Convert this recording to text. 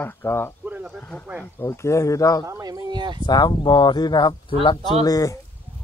ก็ โอเคพี่น้อง สามบ่อที่นะครับ ทุลักทุเล